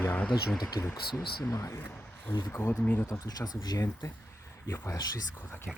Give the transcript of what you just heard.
Opowiadać, że oni takie luksusy mają. Oni tylko od mieli od tamtych czasów wzięte i opowiada wszystko tak jak.